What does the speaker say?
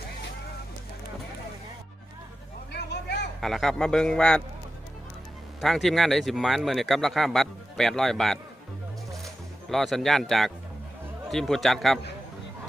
เอาละครับมาเบิ่งว่า ทางทีมงานไหนสิมานเมื่อนี่กับราคาบัตร800 บาท รอสัญญาณจาก ทีมผู้จัดครับ